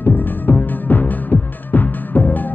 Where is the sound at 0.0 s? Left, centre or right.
Left.